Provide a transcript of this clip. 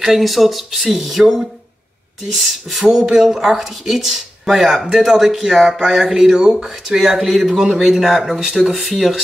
Ik kreeg een soort psychotisch voorbeeldachtig iets. Maar ja, dit had ik ja, een paar jaar geleden ook. 2 jaar geleden begon het mee. Daarna heb ik nog een stuk of 4